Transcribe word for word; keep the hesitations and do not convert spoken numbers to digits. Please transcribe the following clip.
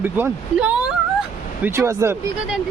Big one? No. Which was the Bigger than.